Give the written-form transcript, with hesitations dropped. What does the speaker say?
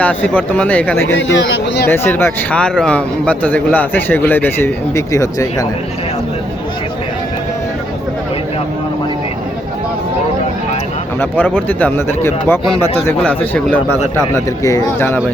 আছি বর্তমানে এখানে কিন্তু বেশিরভাগ ষাঁড় বাচ্চা যেগুলো আছে সেগুলোই বেশি বিক্রি হচ্ছে এখানে। আমরা পরবর্তীতে আপনাদেরকে বকন বাচ্চা যেগুলো আছে সেগুলোর বাজারটা আপনাদেরকে জানাবো।